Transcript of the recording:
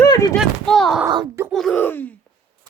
Aa, oğlum.